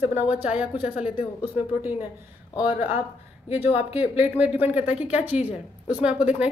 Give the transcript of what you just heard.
से बना हुआ चाय या कुछ ऐसा लेते हो, उसमें प्रोटीन है। और आप ये जो आपके प्लेट में डिपेंड करता है कि क्या चीज़ है, उसमें आपको देखना है।